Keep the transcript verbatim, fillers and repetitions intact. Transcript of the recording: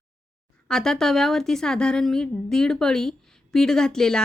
आता तव्यावरती साधारण मी दीड पळी पीठ घातलेलं.